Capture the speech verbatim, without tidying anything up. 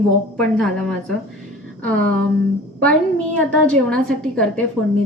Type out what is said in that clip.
Walk पण झालं माझं. अम, पण मी आता जेवणासाठी करते फोडणी.